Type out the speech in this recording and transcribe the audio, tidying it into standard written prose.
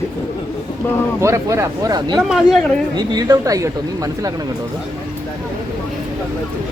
പോരാ പോരാ പോരാ. നീ ബീൽഡ് ഔട്ട് ആയി കേട്ടോ, നീ മനസ്സിലാക്കണം കേട്ടോ അത്.